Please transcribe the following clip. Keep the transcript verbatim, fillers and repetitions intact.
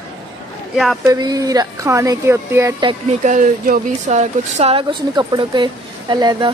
यहाँ पे भी खाने की होती है, टेक्निकल जो भी सारा कुछ, सारा कुछ नहीं, कपड़ों के अलहदा।